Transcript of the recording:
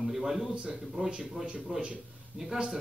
Революциях и прочее, прочее, прочее. Мне кажется,